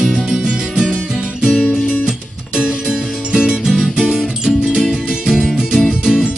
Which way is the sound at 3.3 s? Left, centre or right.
Right.